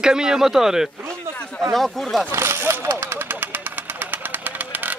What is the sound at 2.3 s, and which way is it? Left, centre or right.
Speech, right.